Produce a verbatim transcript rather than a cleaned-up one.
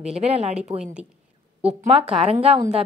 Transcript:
విలవిలలాడిపోయింది. ఉప్మా కారంగా ఉందా?